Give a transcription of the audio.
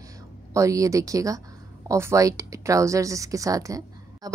और ये देखिएगा of white trousers इसके साथ हैं। अब।